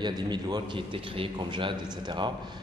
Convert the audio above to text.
Il y a des middleware qui étaient créés comme Jade, etc.